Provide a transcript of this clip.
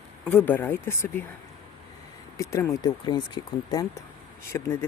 Вибирайте собі, підтримуйте український контент, щоб не